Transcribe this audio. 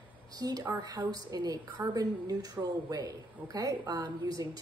Heat our house in a carbon neutral way, okay? Using